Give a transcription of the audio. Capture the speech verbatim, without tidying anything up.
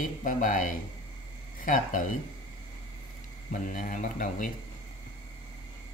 Viết bài Kha Tử. Mình bắt đầu viết.